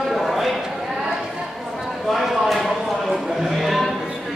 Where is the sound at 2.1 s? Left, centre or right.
Centre.